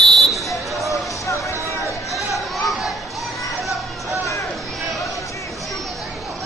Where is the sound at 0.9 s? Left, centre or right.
Left.